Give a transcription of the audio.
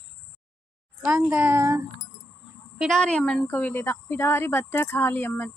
வாங்க, பிடாரி அம்மன் கோவில் தான். பிடாரி பத்ரகாளி அம்மன்.